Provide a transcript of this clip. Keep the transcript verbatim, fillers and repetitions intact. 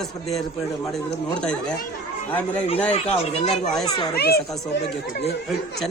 ಸ್ಪರ್ಧೆ ಏರ್ಪಾಡು ಮಾಡಿದ್ರು ನೋಡ್ತಾ ಇದ್ದಾರೆ. ಆಮೇಲೆ ವಿನಾಯಕ ಅವ್ರಿಗೆಲ್ಲರಿಗೂ ಆಯಸ್ಸು, ಆರೋಗ್ಯ, ಸಕಲ ಸೌಭಾಗ್ಯ ಕೊಡಲಿ.